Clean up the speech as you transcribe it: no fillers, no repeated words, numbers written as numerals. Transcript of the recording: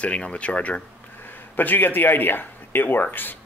Sitting on the charger. But you get the idea. It works.